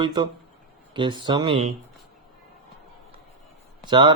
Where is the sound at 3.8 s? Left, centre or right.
Centre.